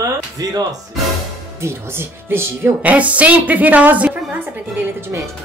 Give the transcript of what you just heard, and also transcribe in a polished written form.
Virose. Virose? Legível? É sempre virose. Na farmácia pra entender letra de médico.